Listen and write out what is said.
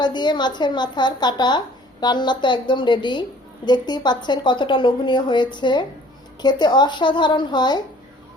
দিয়ে মাছের মাথার কাটা রান্না তো একদম রেডি। দেখতেই পাচ্ছেন কতটা লোভনীয় হয়েছে, খেতে অসাধারণ হয়।